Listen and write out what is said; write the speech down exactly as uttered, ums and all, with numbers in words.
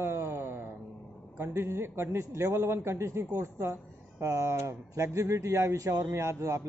Conditioning condition level one conditioning कोर्सचा flexibility या विषयावर मी आज आपल्या.